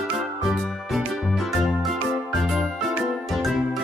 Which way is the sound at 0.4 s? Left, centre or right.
Centre.